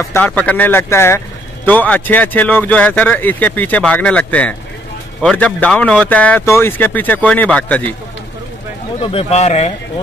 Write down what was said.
रफ्तार पकड़ने लगता है तो अच्छे अच्छे लोग जो है सर इसके पीछे भागने लगते हैं, और जब डाउन होता है तो इसके पीछे कोई नहीं भागता जी। वो तो व्यापार है।